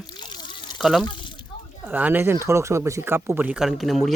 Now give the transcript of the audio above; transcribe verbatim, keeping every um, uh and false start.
કલમ. હવે આને છે ને થોડોક સમય પછી કાપવું પડશે, કારણ કે એને મૂળિયા.